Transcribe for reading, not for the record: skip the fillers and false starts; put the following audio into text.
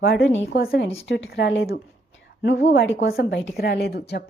వాడు నీకోసం ఇన్స్టిట్యూట్కి రాలేదు, నువ్వు వాడి కోసం బయటికి రాలేదు.